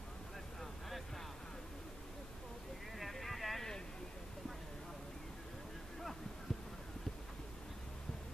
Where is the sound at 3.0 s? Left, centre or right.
Centre.